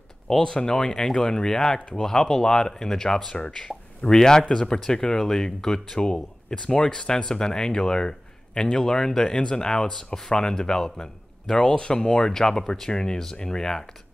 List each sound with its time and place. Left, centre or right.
0.4 s speech: left